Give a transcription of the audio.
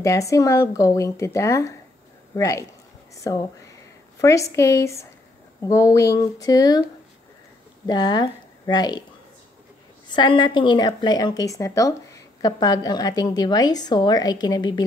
Decimal going to the right. So, first case, going to the right. Saan natin ina-apply ang case na to? Kapag ang ating divisor ay kinabibilangan